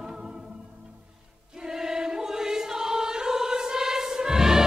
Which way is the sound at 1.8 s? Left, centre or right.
Centre.